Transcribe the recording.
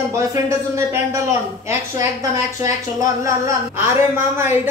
বয়ফ্রেন্ডের জন্য প্যান্টটা লন, 100 একদম 100 100 loan loan loan. আরে মামা, এটা।